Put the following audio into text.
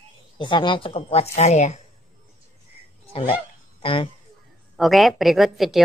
Hisapnya cukup kuat sekali ya, sampai tangan. Oke, berikut video.